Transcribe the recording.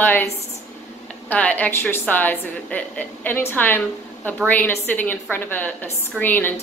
Exercise. Anytime a brain is sitting in front of a screen and